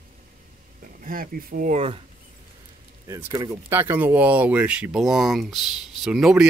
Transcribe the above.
That I'm happy for. And it's going to go back on the wall where she belongs. So nobody